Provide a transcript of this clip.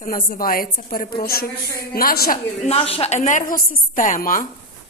Називається, перепрошую, наша енергосистема.